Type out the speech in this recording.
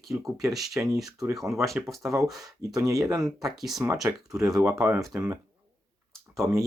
Kilku pierścieni, z których on właśnie powstawał i to nie jeden taki smaczek, który wyłapałem w tym tomie.